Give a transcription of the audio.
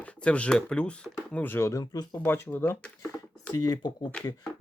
Це вже плюс. Ми вже один плюс побачили, да, з цієї покупки.